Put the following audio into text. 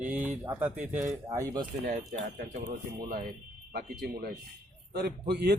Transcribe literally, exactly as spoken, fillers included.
आता तिथे आई बसलेल्या आहेत, त्या त्यांच्याबरोबरची मुलं आहेत, बाकीची मुलं आहेत, तर हे.